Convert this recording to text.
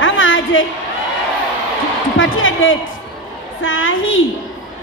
Ama aje? Tupatie date saa hii.